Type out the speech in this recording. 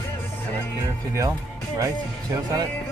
I got here fideo, rice, and potato salad.